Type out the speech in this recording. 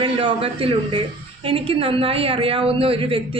ലോകത്തിലുണ്ട്. എനിക്ക് നന്നായി അറിയാവുന്ന ഒരു വ്യക്തി.